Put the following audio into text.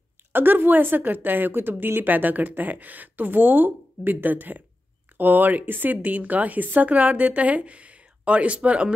अगर वो ऐसा करता है, कोई तब्दीली पैदा करता है, तो वो बिद्दत है और इसे दीन का हिस्सा करार देता है और इस पर अमल।